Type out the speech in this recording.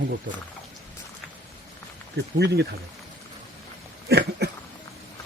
없더라고. 그게 보이는 게 다래.